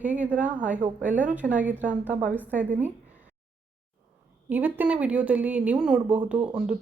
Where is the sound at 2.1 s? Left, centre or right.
Right.